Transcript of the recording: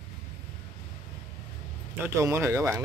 Nói chung thì các bạn.